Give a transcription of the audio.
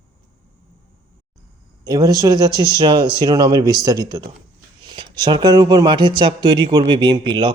এবারে চলে যাচ্ছে শিরোনামের বিস্তারিত। সরকারের উপর মাঠের চাপ তৈরি করবে বিএনপি।